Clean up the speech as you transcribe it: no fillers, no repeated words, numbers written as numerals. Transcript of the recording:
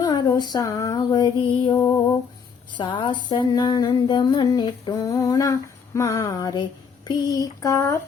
મારો સાવરિયો. સાસ નણંદ મને ટોણા મારે, ફીકા.